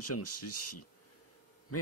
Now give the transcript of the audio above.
盛时期。没。